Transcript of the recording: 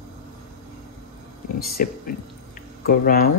You go round.